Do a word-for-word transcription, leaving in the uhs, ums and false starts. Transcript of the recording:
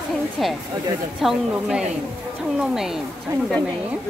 생채, 정로메인, 청로메인, 청로메인.